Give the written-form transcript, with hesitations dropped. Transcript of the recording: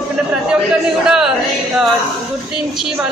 ప్రతి ఒక్కరిని కూడా గుర్తించి.